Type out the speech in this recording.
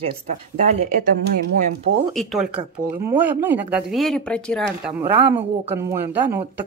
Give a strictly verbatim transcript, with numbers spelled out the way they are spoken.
Средство. Далее это мы моем пол, и только пол и моем, ну, иногда двери протираем, там рамы окон моем, да, но вот.